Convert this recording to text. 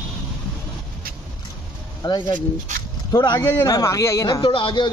मलाइका जी, थोड़ा आगे आइए ना। मैम, आगे आइए ना। थोड़ा आगे।